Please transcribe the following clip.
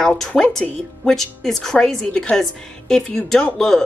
20, which is crazy because if you don't look,